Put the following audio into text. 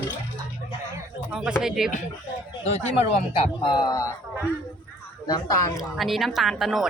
น้องก็ใช้ดริป โดยที่มารวมกับ น้ำตาล อันนี้น้ำตาลโตนด